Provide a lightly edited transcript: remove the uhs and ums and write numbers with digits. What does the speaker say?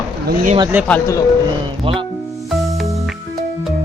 लुंगीमधले फालतू लोक. बोला.